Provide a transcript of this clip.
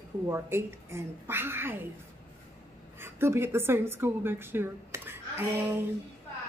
Who are 8 and 5. They'll be at the same school next year. And